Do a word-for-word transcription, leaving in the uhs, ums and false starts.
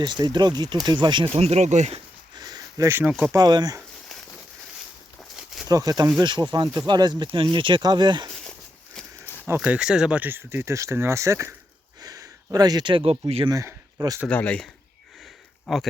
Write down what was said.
Z tej drogi, tutaj właśnie tą drogę leśną kopałem. Trochę tam wyszło fantów, ale zbytnio nieciekawie. Ok, chcę zobaczyć tutaj też ten lasek. W razie czego pójdziemy prosto dalej. Ok.